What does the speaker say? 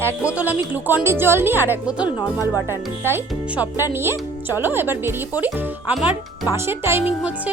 এক বোতল আমি গ্লুকন-ডির জল নিই আর এক বোতল নর্মাল ওয়াটার নিই। তাই সবটা নিয়ে চলো এবার বেরিয়ে পড়ি। আমার বাসের টাইমিং হচ্ছে।